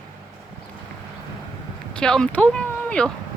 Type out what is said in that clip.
เขียวอมทุ่มอยู่